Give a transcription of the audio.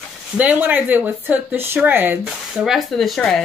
Then what I did was took the shreds, the rest of the shreds.